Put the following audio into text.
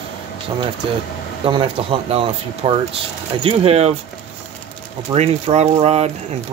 So I'm gonna have to hunt down a few parts. I do have a brand new throttle rod and